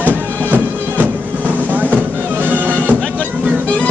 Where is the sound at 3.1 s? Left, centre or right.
Left.